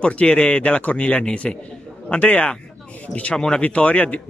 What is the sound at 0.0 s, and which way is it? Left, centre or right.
Speech, left.